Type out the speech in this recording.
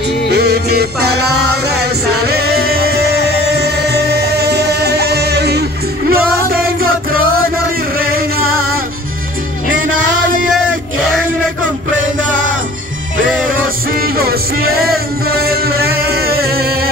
Y mi palabra es la ley. No tengo trono ni reina, ni nadie quien me comprenda, pero sigo siendo el rey.